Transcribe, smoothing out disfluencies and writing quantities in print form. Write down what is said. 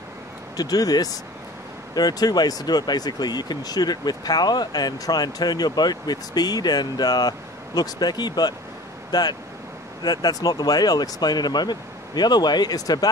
To do this, there are two ways to do it basically. You can shoot it with power and try and turn your boat with speed and look specky, but that's not the way. I'll explain in a moment. The other way is to back